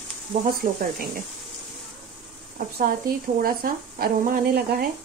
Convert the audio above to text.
बहुत स्लो कर देंगे। अब साथ ही थोड़ा सा अरोमा आने लगा है।